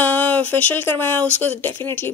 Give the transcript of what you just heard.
Facial करवाया उसको definitely.